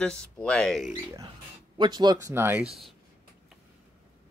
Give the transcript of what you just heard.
Display, which looks nice.